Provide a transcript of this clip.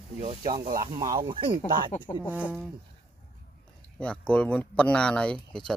យកចង់កន្លះម៉ោងដាច់។ យ៉ាគល់មួយប៉ុណ្ណាណៃគេ។